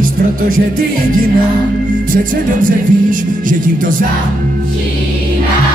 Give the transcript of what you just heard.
Protože ty jediná přece dobře víš, že tím to začíná.